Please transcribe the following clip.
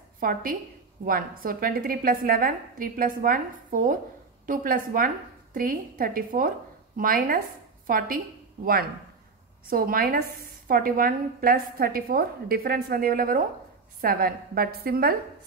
41. So 23 plus 11, 3 plus 1, 4, 2 plus 1, 3, 34 minus 41. So minus 41 plus 34, difference வந்து எவ்வளோ வரும்? 7. But symbol.